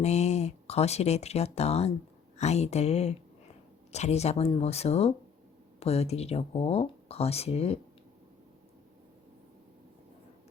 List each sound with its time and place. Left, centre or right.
0.0 s speech: left